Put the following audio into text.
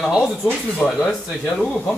Nach Hause zu uns rüber halt, weißt du? Ja, Logo, komm.